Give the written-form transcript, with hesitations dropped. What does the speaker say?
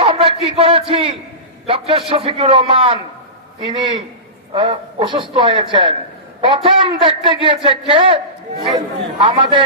আমরা কি করেছি? ডক্টর শফিকুর রহমান তিনি অসুস্থ হয়েছেন, প্রথম দেখতে গিয়েছে কে? আমাদের।